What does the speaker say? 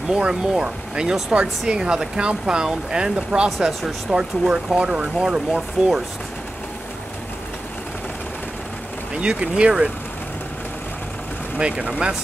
More and more. And you'll start seeing how the compound and the processor start to work harder and harder, more forced. And you can hear it making a mess.